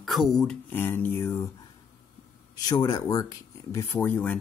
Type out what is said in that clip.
code and you show it at work before you